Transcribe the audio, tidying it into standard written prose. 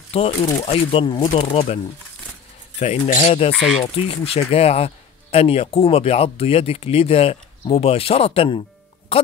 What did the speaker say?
الطائر أيضا مدربا، فإن هذا سيعطيه شجاعة أن يقوم بعض يدك، لذا مباشرة.